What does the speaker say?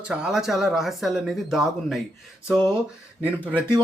చాలా చాలా రహస్యాలు అనేది దాగున్నాయి. సో నేను ప్రతి